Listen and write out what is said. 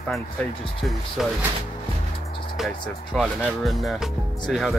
Advantageous too. So just a case of trial and error and see how